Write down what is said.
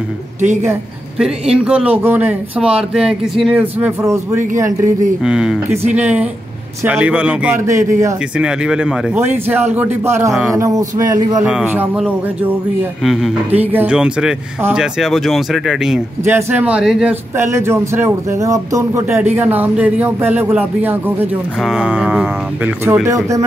ठीक है। फिर इनको लोगों ने संवारते हैं, किसी ने उसमें फिरोजपुरी की एंट्री दी, किसी ने अली वालों की पर दे दिया, किसी ने अली वाले मारे, वही सियालकोटी पर आ गया ना, उसमें अली वाले भी शामिल हो गए, जो भी है। ठीक है। जौनसरे जैसे अब वो जौनसरे टैडी हैं, जैसे हमारे जैसे पहले जौनसरे उड़ते थे, अब तो उनको टैडी का नाम दे दिया, वो पहले गुलाबी आंखों के जौनसरे। हाँ, बिल्कुल। छोटे होते में।